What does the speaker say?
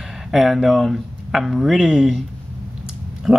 And I'm really